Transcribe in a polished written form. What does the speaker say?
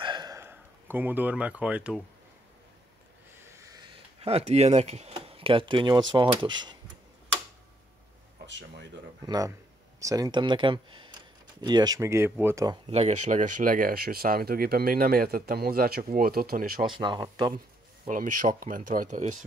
Commodore meghajtó. Hát ilyenek 286-os. Az sem mai darab. Nem. Szerintem nekem ilyesmi gép volt a leges-leges legelső számítógépem. Még nem értettem hozzá, csak volt otthon és használhattam. Valami sakk ment rajta.